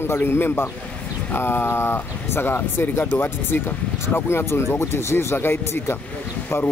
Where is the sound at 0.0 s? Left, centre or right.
Left.